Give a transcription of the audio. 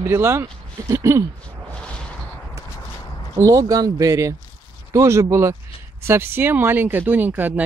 Приобрела Логанберри. Тоже была совсем маленькая, тоненькая одна.